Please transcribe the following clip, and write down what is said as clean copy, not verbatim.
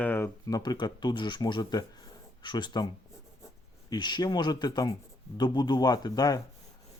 Наприклад, тут же ж можете щось там іще можете там добудувати, да?